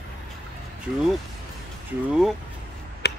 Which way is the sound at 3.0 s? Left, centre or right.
Left.